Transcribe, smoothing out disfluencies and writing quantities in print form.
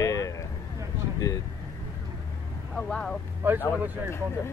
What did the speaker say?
Yeah, she did. Oh wow. I just want to let you know your phone's.